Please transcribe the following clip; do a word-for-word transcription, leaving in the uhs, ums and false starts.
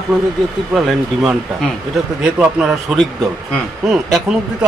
আপনাদের যে ত্রিপুরাল্যান্ড ডিমান্ডটা, এটা তো যেহেতু আপনারা শরিক দল, হুম, এখন অব্দি তো।